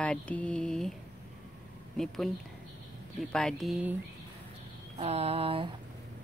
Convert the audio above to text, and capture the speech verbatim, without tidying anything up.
Padi. Ni pun di padi. Uh,